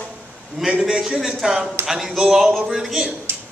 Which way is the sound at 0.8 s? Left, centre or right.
Centre.